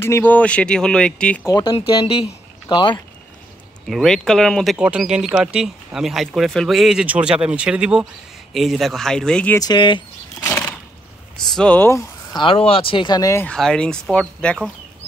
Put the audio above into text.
নিব সেটি হলো একটি কটন ক্যান্ডি কার, রেড কালারের মধ্যে কটন ক্যান্ডি কারটি আমি হাইড করে ফেলবো। এই যে ঝোরঝাপে আমি ছেড়ে দিব, এই যে দেখো হাইড হয়ে গিয়েছে। সো আরও আছে এখানে হায়ারিং স্পট, দেখো।